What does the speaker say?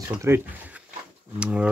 Смотреть.